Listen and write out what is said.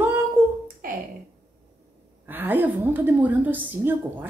Logo. É. Ai, a Avon tá demorando assim agora.